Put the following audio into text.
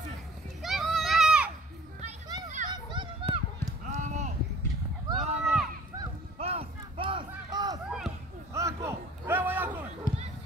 Bravo! Bravo! Pas, pas, pas! Tako! Evo Jakove!